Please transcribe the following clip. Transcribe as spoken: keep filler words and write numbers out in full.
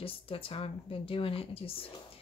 Just that's how I've been doing it. I just